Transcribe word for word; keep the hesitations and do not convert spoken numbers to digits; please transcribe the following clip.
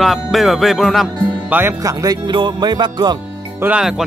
Là bê em vê bốn năm năm. Và em khẳng định với đôi mấy bác Cường, đôi loa này còn.